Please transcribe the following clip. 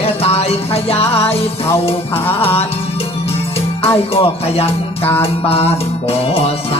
ตายขยายเผ่าพันธุ์ อ้ายก็ขยันการบ้านบ่เศร้